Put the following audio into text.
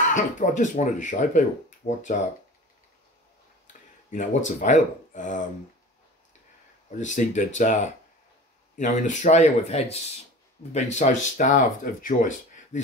I just wanted to show people what, you know, what's available. I just think that, you know, in Australia we've been so starved of choice.